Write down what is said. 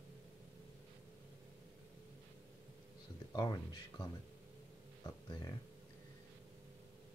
So the orange comet up there.